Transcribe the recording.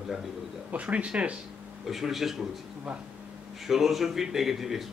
Journey করে যান। ও shooting শেষ? ওই শুটিং শেষ করেছি। বাহ। 1600 fit negative.